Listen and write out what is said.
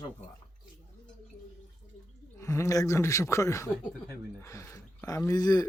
একজন ঋষভ খাবে। আমি যে।